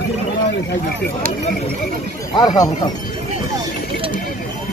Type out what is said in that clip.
Арха, арха.